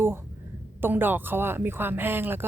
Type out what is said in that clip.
ตรงดอกเขาอะมีความแห้งแล้วก็